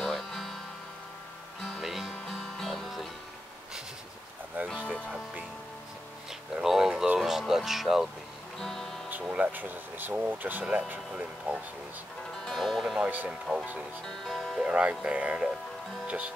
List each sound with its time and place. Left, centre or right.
0.0 s music: centre
1.6 s music: centre
6.5 s a sound: centre
7.2 s music: centre
9.3 s speech: centre
12.4 s speech: centre
13.0 s speech: right
13.3 s speech: centre
14.7 s speech: centre